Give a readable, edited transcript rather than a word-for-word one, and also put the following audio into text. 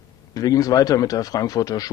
Wie ging es weiter mit der Frankfurter Schule?